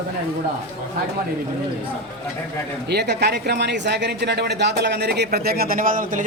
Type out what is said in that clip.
అది కూడా ఈ యొక్క కార్యక్రమానికి సహకరించినటువంటి దాతలందరికీ ప్రత్యేకంగా ధన్యవాదాలు.